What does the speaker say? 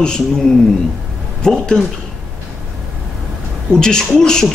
Voltando. O discurso.